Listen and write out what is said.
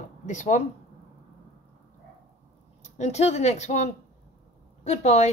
This one. Until the next one, goodbye.